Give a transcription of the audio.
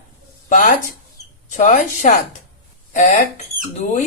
5 6 7, 1 2।